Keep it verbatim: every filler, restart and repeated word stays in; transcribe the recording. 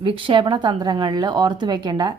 വിക്ഷേപണ തന്ത്രങ്ങളിൽ ഓർത്തു വെക്കേണ്ട.